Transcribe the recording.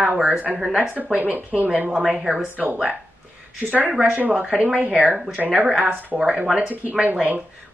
Hours, and her next appointment came in while my hair was still wet. She started rushing while cutting my hair, which I never asked for. I wanted to keep my length.